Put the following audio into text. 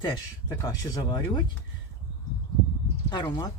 Теж така, що заварювати. Аромат.